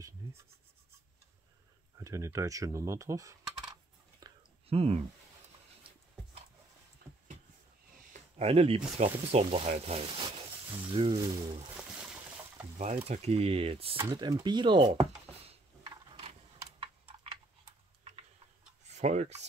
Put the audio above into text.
Hat ja eine deutsche Nummer drauf. Eine liebenswerte Besonderheit halt. So. Weiter geht's mit einem Beetle.